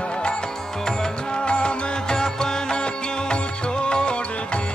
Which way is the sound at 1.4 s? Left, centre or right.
Left.